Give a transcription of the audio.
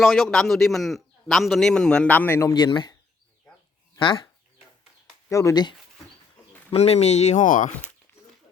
ลองยกดำดูดิมันดำตัวนี้มันเหมือนดำในนมเย็นไหม ฮะ ยกดูดิ มันไม่มียี่ห้อเหรอ?